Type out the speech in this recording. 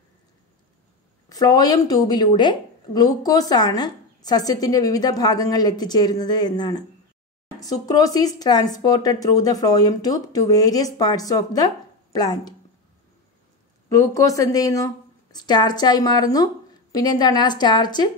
Phloem ട്യൂബിലൂടെ glucose ആണ് സസ്യത്തിന്റെ വിവിധ ഭാഗങ്ങളിൽ എത്തിച്ചേരുന്നത് എന്നാണ്. Sucrose is transported through the phloem tube to various parts of the plant. Glucose എന്ത് ചെയ്യുന്നു? സ്റ്റാർച്ചായി മാറുന്നു. പിന്നെ എന്താണ്? ആ സ്റ്റാർച്ച്